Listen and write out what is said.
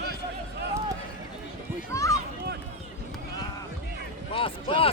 Пас, пас!